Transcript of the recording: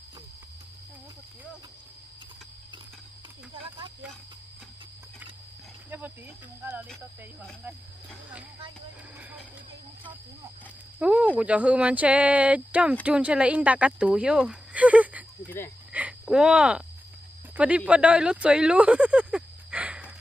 Ô, của cháu hư mà che chom chun che lấy in ta cắt tủ hiu. Của, phải đi vào đây lúc chơi luôn.